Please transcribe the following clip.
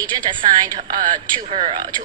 Agent assigned to her to.